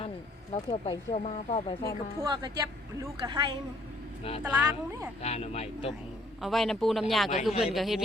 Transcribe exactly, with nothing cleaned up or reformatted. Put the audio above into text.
เราเที่ยวไปเที่ยวมาเฝ้าไปเฝ้ามา นี่ก็พัวก็เจ็บลูกก็ให้ มา ตารางเนี่ย ตาหน่อไม้ต้ม เอาไว้น้ำปูน้ำยาก็คือเพิ่นก็เฮ็ด